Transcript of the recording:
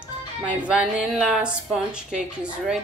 My vanilla sponge cake is ready.